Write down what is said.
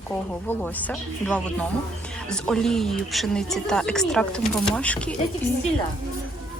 Кого волосся, два в одному, з олією пшениці та екстрактом ромашки. І